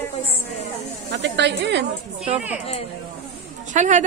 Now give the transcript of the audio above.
نعطيك taille une. شوفوا شحال هذا.